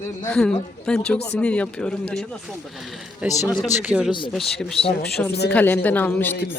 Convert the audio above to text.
Ben çok sinir yapıyorum diye. Ve şimdi çıkıyoruz. Başka bir şey yok. Şu an bizi kalemden almıştık.